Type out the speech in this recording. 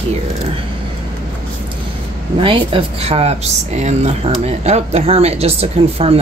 Here. Knight of Cups and the Hermit. Oh, the Hermit, just to confirm.